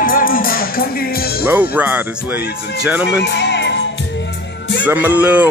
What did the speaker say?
Low riders, ladies and gentlemen. Some little.